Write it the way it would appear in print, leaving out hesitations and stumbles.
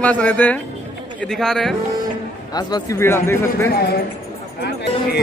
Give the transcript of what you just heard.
पास रहते हैं, ये दिखा रहे हैं आसपास की भीड़ आप देख सकते हैं।